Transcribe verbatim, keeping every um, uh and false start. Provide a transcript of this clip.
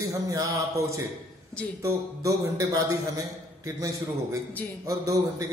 हम यहाँ पहुँचे जी। तो दो घंटे बाद ही हमें ट्रीटमेंट शुरू हो गई जी। और दो घंटे के।